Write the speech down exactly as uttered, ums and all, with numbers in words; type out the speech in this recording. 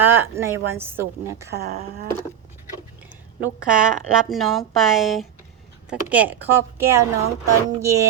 ในวันศุกร์นะคะ ลูกค้ารับน้องไป ก็แกะครอบแก้วน้องตอนเย็น